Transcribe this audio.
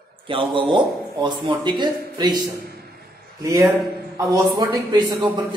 क्या होगा वो? Osmotic pressure. Clear? अब ऑस्मोटिक प्रेशर को अपन।